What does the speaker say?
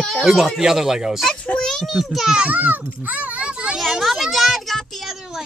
We bought the other Legos. It's raining, Dad. Yeah, Mom and Dad got the other Legos.